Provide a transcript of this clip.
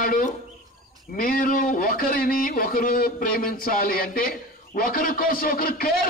మీరు ఒకరిని ఒకరు ప్రేమించాలి అంటే ఒకరి కోసం ఒకరు కేర్.